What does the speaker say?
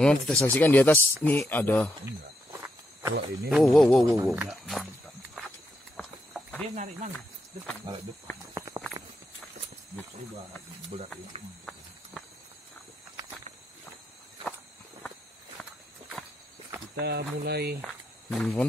Teman-teman, kita saksikan di atas ini ada. Kalau ini Wow. Dia narik mana? Depan. Narik depan. Justru berat itu. Kita mulai. Teman-teman.